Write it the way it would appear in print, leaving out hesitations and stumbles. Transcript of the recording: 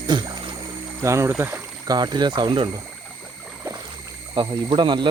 ഇതാണ് ഇവിടുത്തെ കാട്ടിലെ സൗണ്ട് ഉണ്ടോ? ഇവിടെ നല്ല.